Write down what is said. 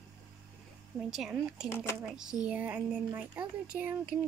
My gem can go right here, and then my other gem can